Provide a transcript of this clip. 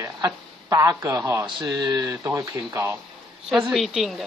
啊，8个哈是都会偏高，所以不一定的。